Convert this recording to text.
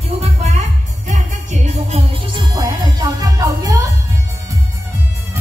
Chú, các bác, các anh các chị một lời chúc sức khỏe là chào trân trọng nhất.